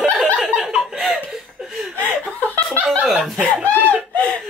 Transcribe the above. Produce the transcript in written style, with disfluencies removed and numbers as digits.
콧물 나면 안 돼.